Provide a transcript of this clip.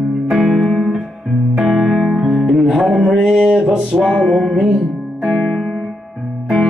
In Harlem River, swallow me.